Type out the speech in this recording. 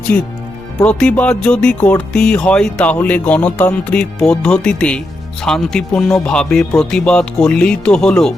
উচিত। প্রতিবাদ যদি করতেই হয় তাহলে গণতান্ত্রিক পদ্ধতিতে শান্তিপূর্ণভাবে প্রতিবাদ করলেই তো হলো।